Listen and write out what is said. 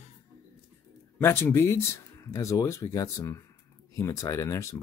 Matching beads. As always, we got some hematite in there, some